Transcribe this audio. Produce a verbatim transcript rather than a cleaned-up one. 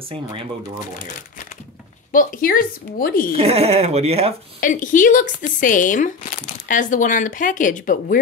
Same Rambo durable hair. Well, here's Woody. What do you have? And he looks the same as the one on the package, but where